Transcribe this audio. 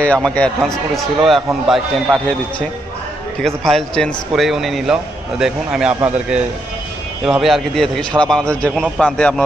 আমাকে অ্যাডভান্স করেছিল, এখন বাইকটি আমি পাঠিয়ে দিচ্ছি। ঠিক আছে, ফাইল চেঞ্জ করেই উনি নিল। দেখুন, আমি আপনাদেরকে এভাবে আর কি দিয়ে থাকি। সারা বাংলাদেশের যে কোনো প্রান্তে আপনারা।